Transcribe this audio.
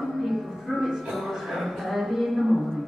People through its doors from early in the morning.